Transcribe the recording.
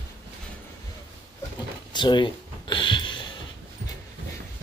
Sorry.